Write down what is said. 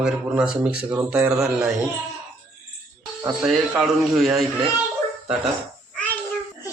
वगैरे पूर्ण असं मिक्स करून तयार झालेलं आहे. आता हे काढून घेऊया इकडे ताटात.